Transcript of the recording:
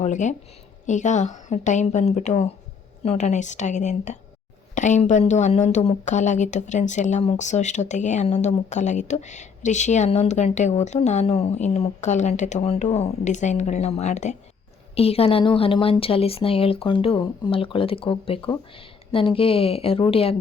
ಅವಳಿಗೆ. ಈಗ ಟೈಮ್ ಬಂದುಬಿಟ್ಟು ನೋಡೋಣ ಎಷ್ಟಾಗಿದೆ ಅಂತ. ಟೈಮ್ ಬಂದು 11:45 ಆಗಿತ್ತು ಫ್ರೆಂಡ್ಸ್. ಎಲ್ಲ ಮುಗಿಸೋಷ್ಟೊತ್ತಿಗೆ 11:45 ಆಗಿತ್ತು. ರಿಷಿ 11 ಗಂಟೆಗೆ ಹೋದ್ಲು. ನಾನು ಇನ್ನು ಮುಕ್ಕಾಲು ಗಂಟೆ ತೊಗೊಂಡು ಡಿಸೈನ್ಗಳನ್ನ ಮಾಡಿದೆ. ಈಗ ನಾನು ಹನುಮಾನ್ ಚಾಲೀಸ್ನ ಹೇಳ್ಕೊಂಡು ಮಲ್ಕೊಳ್ಳೋದಕ್ಕೆ ಹೋಗಬೇಕು. ನನಗೆ ರೂಢಿಯಾಗಿ.